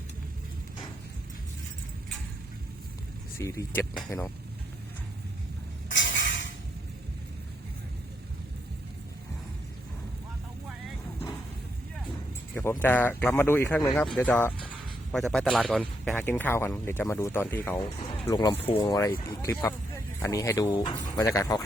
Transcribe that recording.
ซีรีส์7นะพี่น้อง เดี๋ยวผมจะกลับมาดูอีกครั้งหนึ่งครับ เดี๋ยวจะ ว่าจะไปตลาดก่อน ไปหากินข้าวก่อน เดี๋ยวจะมาดูตอนที่เขาลงลำโพงอะไรอีกคลิปครับ อันนี้ให้ดูบรรยากาศค